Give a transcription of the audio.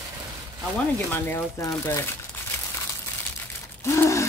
I want to get my nails done, but